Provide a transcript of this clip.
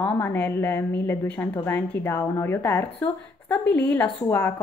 Roma nel 1220 da Onorio III, stabilì la sua